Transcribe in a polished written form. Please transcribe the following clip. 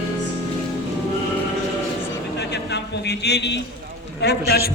Tak jak nam powiedzieli, oddać.